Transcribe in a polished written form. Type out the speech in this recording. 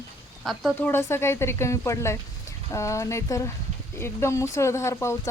आत्ता थोडासा काहीतरी कमी पडला आहे, नाहीतर एकदम मुसळधार पाऊस.